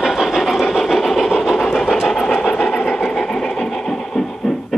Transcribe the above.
(no speech)